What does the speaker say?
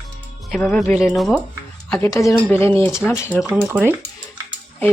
এভাবে বেলে নেবো। আগেটা যেরকম বেলে নিয়েছিলাম সেরকমই করেই।